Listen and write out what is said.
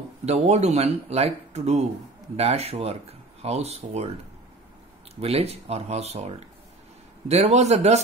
The old woman liked to do dash work, household, village or household. There was a dust.